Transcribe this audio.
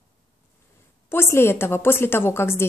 После этого, после того, как здесь